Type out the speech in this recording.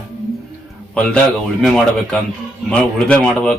ಹೊಲದಾಗ ಉಳುಮೆ ಮಾಡ್ಬೇಕಂತ.